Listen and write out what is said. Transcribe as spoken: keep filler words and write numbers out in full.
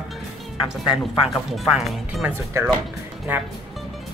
Arm stand หูฟังกับหูฟังที่มันสุดจะลบนะครับ